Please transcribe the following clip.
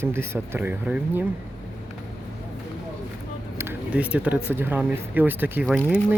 73 гривні. 230 грамів. І ось такий ванільний.